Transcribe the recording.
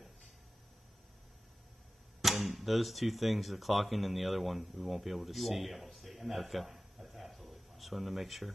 And those two things, the clocking and the other one, we won't be able to see. You won't be able to see, and that's Okay. fine. That's absolutely fine. Just wanted to make sure.